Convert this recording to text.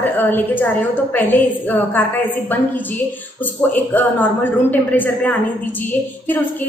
लेके जा रहे हो तो पहले कार का एसी बंद कीजिए, उसको एक normal room temperature पे आने दीजिए, फिर उसके।